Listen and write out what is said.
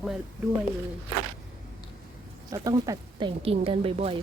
มาด้วยเลย เราต้องตัดแต่งกิ่งกันบ่อยๆ